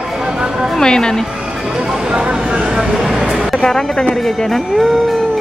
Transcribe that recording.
Mainan nih. Sekarang kita nyari jajanan yuk.